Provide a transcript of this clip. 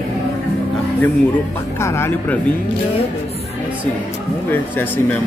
Demorou pra caralho pra vir. Assim, vamos ver se é assim mesmo.